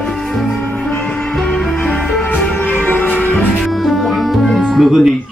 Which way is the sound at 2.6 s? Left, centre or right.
Left.